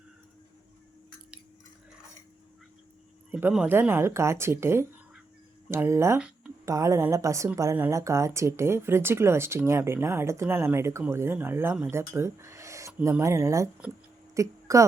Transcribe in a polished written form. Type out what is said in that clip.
இப்போ மொதல் நாள் காய்ச்சிட்டு நல்லா பாலை நல்லா பசும் பாலை நல்லா காய்ச்சிட்டு ஃப்ரிட்ஜுக்குள்ளே வச்சிட்டிங்க அப்படின்னா அடுத்த நாள் நம்ம எடுக்கும்போது நல்லா மிதப்பு இந்த மாதிரி நல்லா திக்காக.